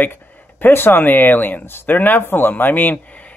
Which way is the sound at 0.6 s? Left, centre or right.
Left.